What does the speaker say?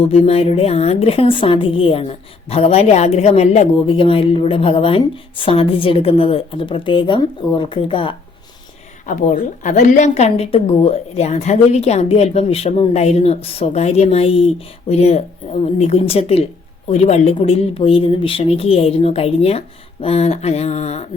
ഗോപിമാരുടെ ആഗ്രഹം സാധിക്കുകയാണ്. ഭഗവാന്റെ ആഗ്രഹമല്ല ഗോപികമാരിലൂടെ ഭഗവാൻ സാധിച്ചെടുക്കുന്നത്. അത് പ്രത്യേകം ഓർക്കുക. അപ്പോൾ അതെല്ലാം കണ്ടിട്ട് രാധാദേവിക്ക് ആദ്യം അല്പം വിഷമമുണ്ടായിരുന്നു. സ്വകാര്യമായി ഒരു നികുഞ്ചത്തിൽ ഒരു വള്ളിക്കുടിയിൽ പോയിരുന്ന് വിഷമിക്കുകയായിരുന്നു. കഴിഞ്ഞ